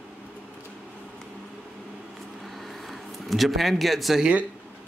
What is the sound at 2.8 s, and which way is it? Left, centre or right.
Speech, centre.